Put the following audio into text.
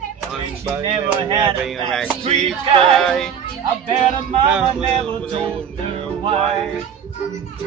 She never had a backstreet guy. I bet her mama never told her why.